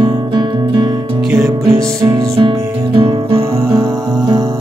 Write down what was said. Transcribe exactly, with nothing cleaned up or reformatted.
que é preciso perdoar.